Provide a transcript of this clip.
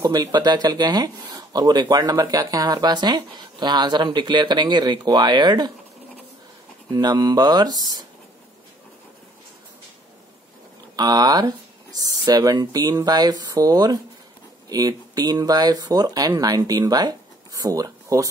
मिल पता चल गए हैं और वो रिक्वायर्ड नंबर क्या क्या हमारे पास है। तो यहाँ आंसर हम डिक्लेयर करेंगे, required numbers are 17/4, 18/4 and 19/4।